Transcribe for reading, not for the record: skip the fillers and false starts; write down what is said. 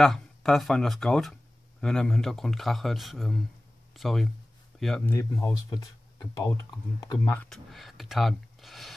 Ja, Pathfinder Scout. Wenn er im Hintergrund Krach hört, sorry, hier im Nebenhaus wird gebaut, gemacht, getan.